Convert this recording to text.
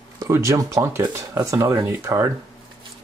Oh, Jim Plunkett. That's another neat card.